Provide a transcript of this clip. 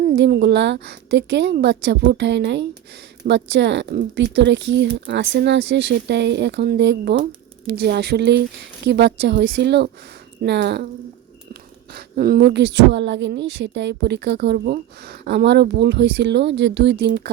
ডিমগুলা থেকে বাচ্চা ফুটায় নাই, বাচ্চা ভিতরে কি আছে না আছে সেটাই এখন দেখব যে আসলে কি বাচ্চা হয়েছিল না মুরগির ছোঁয়া লাগেনি, সেটাই পরীক্ষা করব। আমারও ভুল হয়েছিল যে 2 দিন।